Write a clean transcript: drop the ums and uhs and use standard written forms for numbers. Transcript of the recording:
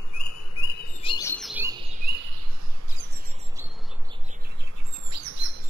(no speech)